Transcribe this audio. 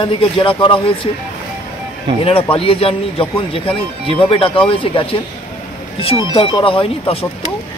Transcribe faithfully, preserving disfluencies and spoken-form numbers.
এনাদেরকে জেরা করা হয়েছে, এনারা পালিয়ে যাননি, যখন যেখানে যেভাবে ডাকা হয়েছে গেছেন, কিছু উদ্ধার করা হয়নি, তা সত্ত্বেও।